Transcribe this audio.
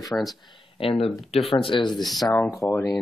Difference, and the difference is the sound quality.